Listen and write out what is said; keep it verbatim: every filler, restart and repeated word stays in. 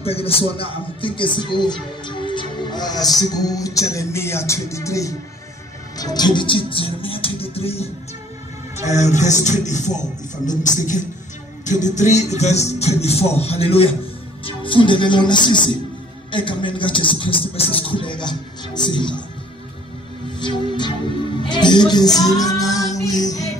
Bhekele sona, I'm thinking siku uh, siku Jeremiah twenty-three twenty-three Jeremiah twenty-three uh, verse twenty-four, if I'm not mistaken. twenty-three verse twenty-four. Hallelujah. Fundele lona sisi egameni kaJesu Kristu bese sikhuleka sihamba. Bekezela nawe.